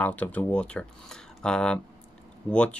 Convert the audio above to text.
Out of the water. What